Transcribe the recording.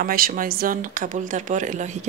همه شما عزیزان قبول دربار الهی.